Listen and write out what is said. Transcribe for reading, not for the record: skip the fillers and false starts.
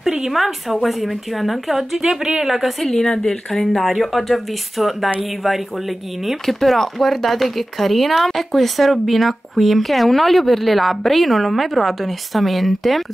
Prima, mi stavo quasi dimenticando anche oggi, di aprire la casellina del calendario. Ho già visto dai vari colleghini, che però guardate che carina è questa robina qui, che è un olio per le labbra. Io non l'ho mai provato onestamente.